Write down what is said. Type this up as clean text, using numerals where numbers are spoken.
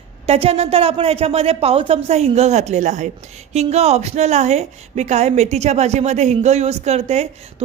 त्याच्यानंतर आपण ह्याच्यामध्ये पाव चमचा हिंग घातलेला आहे. हिंग ऑप्शनल आहे. मी काय मेथीच्या भाजीमध्ये हिंग यूज करते.